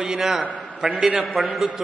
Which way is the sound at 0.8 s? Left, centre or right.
Centre.